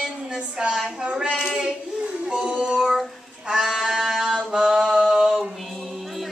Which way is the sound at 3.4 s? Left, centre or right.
Centre.